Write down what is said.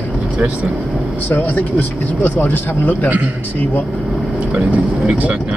Interesting. So I think it's worthwhile just having a look down here and see what it looks like now.